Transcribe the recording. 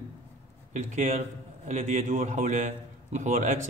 ال curve الذي يدور حول محور X.